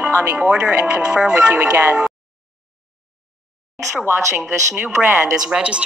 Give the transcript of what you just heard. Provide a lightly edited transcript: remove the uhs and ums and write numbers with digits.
On the order and confirm with you again. Thanks for watching. This new brand is registered.